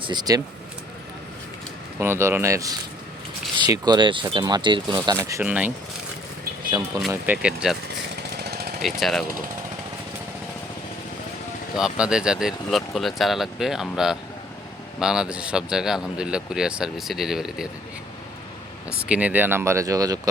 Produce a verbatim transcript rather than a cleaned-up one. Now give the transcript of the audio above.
System, কোনো ধরনের শিকড়ের সাথে মাটির কোনো কানেকশন নাই, সম্পূর্ণ প্যাকেটজাত এই চারাগুলো। তো আপনাদের যাদের লটকলের চারা লাগবে, আমরা বাংলাদেশের সব জায়গায় আলহামদুলিল্লাহ কুরিয়ার সার্ভিসে ডেলিভারি দিয়ে থাকি। স্ক্রিনে দেওয়া নাম্বারে যোগাযোগ।